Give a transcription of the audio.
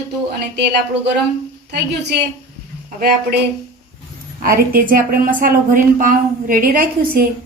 હતું અને તેલ આપણું ગરમ થઈ ગયું છે. હવે આપણે આ રીતે જે આપણે મસાલો ભરીને પાઉં રેડી રાખ્યું છે.